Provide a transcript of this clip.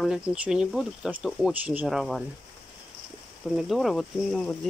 Ничего не буду, потому что очень жировали. Помидоры вот именно вот здесь.